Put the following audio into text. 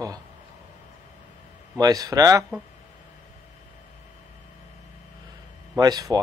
Ó. Mais fraco, mais forte.